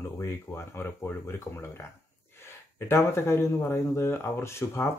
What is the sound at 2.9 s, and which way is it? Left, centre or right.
Speech, left.